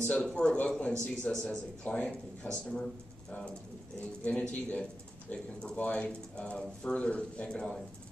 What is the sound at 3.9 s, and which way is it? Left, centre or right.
A man's voice, centre.